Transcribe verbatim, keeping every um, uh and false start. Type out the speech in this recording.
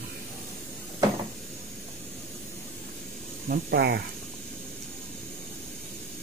น้ำปลา